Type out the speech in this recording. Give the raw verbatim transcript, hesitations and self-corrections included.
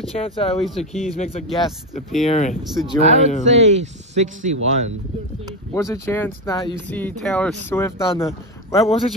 Chance that Alicia Keys makes a guest appearance to join I would him? say sixty-one. What's the chance that you see Taylor Swift on the? What what's the